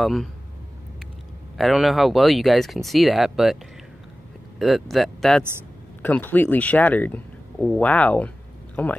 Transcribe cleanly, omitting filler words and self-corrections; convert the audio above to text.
I don't know how well you guys can see that, but that's completely shattered. Wow. Oh my